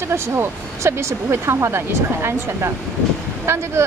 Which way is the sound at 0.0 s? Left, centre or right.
Right.